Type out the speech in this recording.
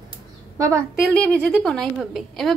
বাবা তেল দিয়ে ভেজে দিব না এইভাবে? এভাবে।